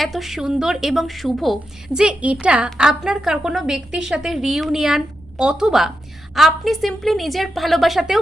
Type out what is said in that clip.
এত সুন্দর এবং শুভ যে এটা আপনার কোনো ব্যক্তির সাথে রিইউনিয়ন অথবা আপনি সিম্পলি নিজের ভালোবাসাতেও।